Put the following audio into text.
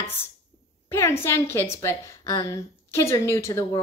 That's parents and kids, but kids are new to the world.